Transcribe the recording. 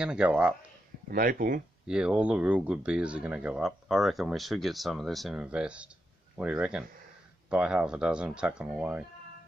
Going to go up. The maple? Yeah, all the real good beers are going to go up. I reckon we should get some of this and invest. What do you reckon? Buy half a dozen, tuck them away.